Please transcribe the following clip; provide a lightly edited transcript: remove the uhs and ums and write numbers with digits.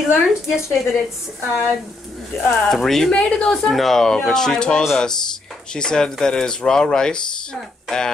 We learned yesterday that it's Three. You made a dosa? No, but she told us. She said that it is raw rice.